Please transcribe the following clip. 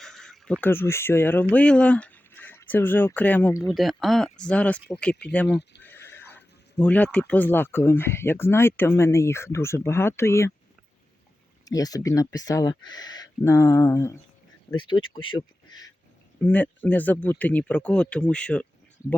Покажу, що я робила. Це вже окремо буде. А зараз поки підемо гуляти по злаковим. Як знаєте, у мене їх дуже багато є. Я собі написала на листочку, щоб не забути ні про кого, тому що